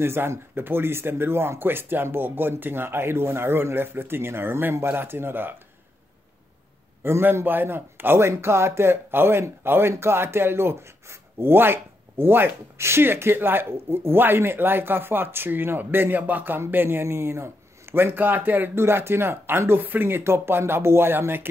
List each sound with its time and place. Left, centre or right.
0.0 s speech: right
7.0 s speech: right